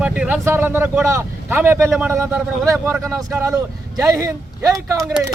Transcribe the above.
Party రన్సార్లందరూ కూడా కామేపల్లి మండలం తరపున ఉదయపూర్వక నమస్కారాలు. జై హింద్, జై కాంగ్రెస్.